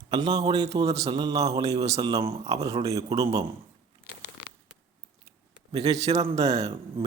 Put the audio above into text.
அல்லாஹுடைய தூதர் ஸல்லல்லாஹு அலைஹி வஸல்லம் அவர்களுடைய குடும்பம் மிகச்சிறந்த.